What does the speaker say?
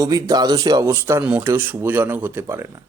রবির দ্বাদশে অবস্থান মোটেও শুভজনক হতে পারে না।